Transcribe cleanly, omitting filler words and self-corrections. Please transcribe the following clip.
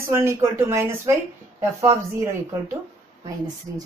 1 equal to minus 5, f of 0 equal to minus 3.